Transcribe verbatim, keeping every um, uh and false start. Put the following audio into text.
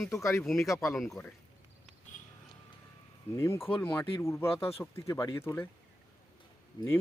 যুগান্তকারী ভূমিকা পালন করে। নিমখোল মাটির উর্বরতা শক্তিকে বাড়িয়ে তোলে। নিম।